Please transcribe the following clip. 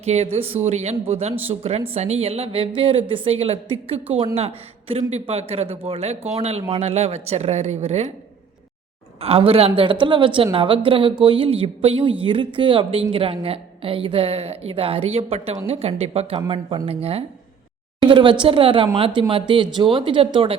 கேது, சூரியன், புதன், சுக்கிரன், சனி எல்லாம் வெவ்வேறு திசைகளை திக்குக்கு ஒன்றா திரும்பி பார்க்கறது போல் கோணல் மணலாக வச்சிட்றாரு இவர். அவர் அந்த இடத்துல வச்ச நவக்கிரக கோயில் இப்பையும் இருக்குது அப்படிங்கிறாங்க. இதை அறியப்பட்டவங்க கண்டிப்பாக கமெண்ட் பண்ணுங்கள். இவர் வச்சிட்றாரா மாற்றி மாற்றி ஜோதிடத்தோட.